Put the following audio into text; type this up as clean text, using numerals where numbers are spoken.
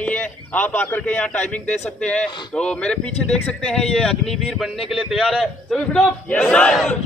है, आप आकर के यहाँ टाइमिंग दे सकते हैं। तो मेरे पीछे देख सकते हैं ये अग्निवीर बनने के लिए तैयार है। सभी।